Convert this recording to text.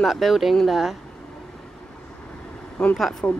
That building there on platform.